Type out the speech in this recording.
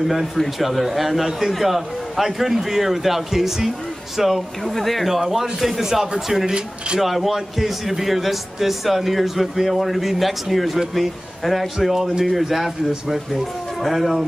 Meant for each other, and I think I couldn't be here without Casey. So, Get over there. You know, I want to take this opportunity. You know, I want Casey to be here this New Year's with me. I want her to be next New Year's with me, and actually all the New Year's after this with me. And